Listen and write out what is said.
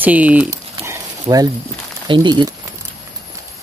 Si wild, ay hindi.